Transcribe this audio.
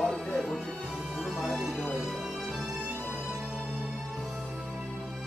で、こっち車で移動。